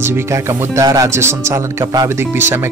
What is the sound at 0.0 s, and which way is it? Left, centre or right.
Speech, right.